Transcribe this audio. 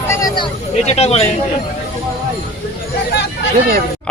याचे टाक बाळा यांचे.